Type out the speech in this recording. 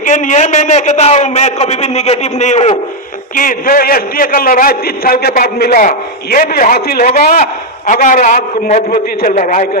लेकिन ये मैंने कहता हूं, मैं कभी भी निगेटिव नहीं हूं कि जो एसडीए का लड़ाई 30 साल के बाद मिला, ये भी हासिल होगा अगर आप मजबूती से लड़ाई।